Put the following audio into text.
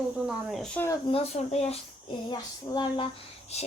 Olduğunu anlıyorsun ve bundan sonra da yaşlılarla.